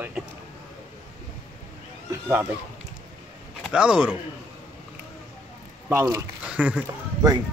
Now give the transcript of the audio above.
Espérate. Está duro. Vámonos. Ven.